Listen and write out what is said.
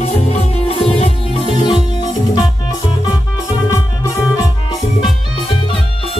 (no speech)